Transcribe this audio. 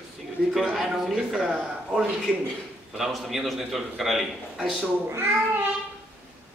Because I don't need only king. Потому что мне нужны только короли. I show.